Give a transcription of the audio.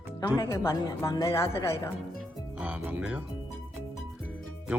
영락이 막내 아들 아니라. 아, 막내요?